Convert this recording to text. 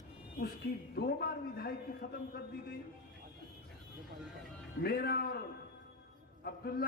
उसकी 2 बार विधायकी खत्म कर दी गई। मेरा और अब्दुल्ला।